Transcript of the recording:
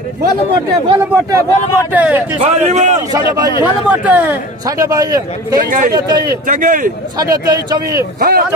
Full मोटे, full मोटे, full मोटे। 22.5। फुल मोटे। 22.5, 23, 23.5। चंगे। 23.5, 24।